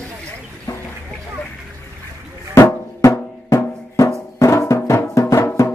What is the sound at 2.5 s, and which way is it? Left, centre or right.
Drum, left.